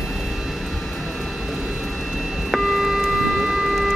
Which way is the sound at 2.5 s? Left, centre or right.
Centre.